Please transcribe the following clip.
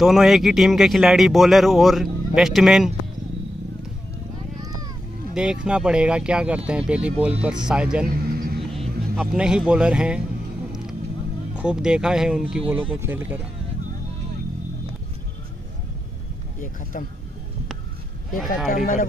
दोनों एक ही टीम के खिलाड़ी, बॉलर और बैट्समैन। देखना पड़ेगा क्या करते हैं पहली बॉल पर। साजन अपने ही बॉलर हैं, खूब देखा है उनकी बॉलों को खेल कर। ये खत्म, ये खत्म। मैंने।